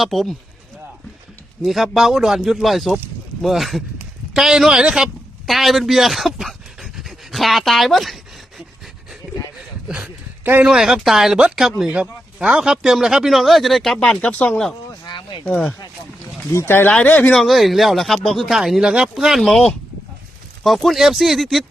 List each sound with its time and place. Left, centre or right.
0.0 s speech: centre
1.6 s a man's voice: centre
5.5 s pant: centre
10.6 s speech: centre
14.2 s speech: centre
15.0 s a sound: left
16.5 s speech: left
16.9 s speech: centre
17.3 s speech: centre